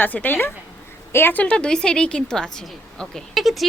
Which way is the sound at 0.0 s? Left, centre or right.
Left.